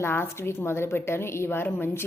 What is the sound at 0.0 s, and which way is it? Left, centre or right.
A woman's voice, left.